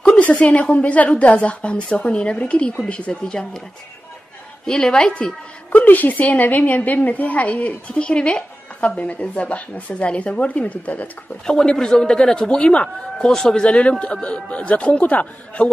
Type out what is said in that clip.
كل سسينا يخون بيزال ودازاخ بهم السخون ينبري كدي كل شي زدي جاميرات. يلي بايتي كل شي سينا بيم ين بيم متيها تتحري بي خب مت الذبح مسزالي تبوردي متدادت كفل. حو نبرزو እንደገና ትቡኢማ ኮሶ ቢዘለለም ዘትኹንኩታ።